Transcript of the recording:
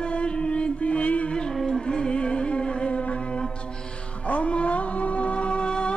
Diyerek aman.